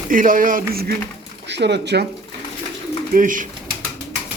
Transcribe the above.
El ayağı düzgün kuşlar atacağım. 5.